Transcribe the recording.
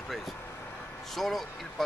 Preso. Solo il